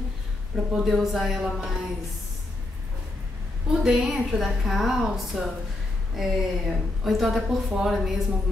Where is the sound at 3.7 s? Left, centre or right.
Centre.